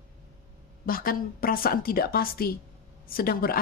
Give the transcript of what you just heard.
Bahkan perasaan tidak pasti sedang berada.